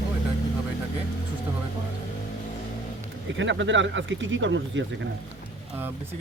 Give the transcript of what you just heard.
এটা কীভাবে এটাকে সুস্থভাবে করা যায়। এখানে আপনাদের আর আজকে কি কি কর্মসূচি আছে এখানে? বেসিক্যালি।